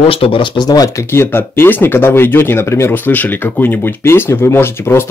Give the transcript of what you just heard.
Чтобы распознавать какие-то песни, когда вы идете и, например, услышали какую-нибудь песню, вы можете просто